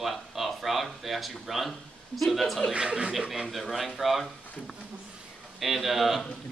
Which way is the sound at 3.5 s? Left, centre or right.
Centre.